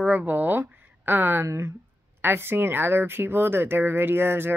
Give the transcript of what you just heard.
I've seen other people that their videos are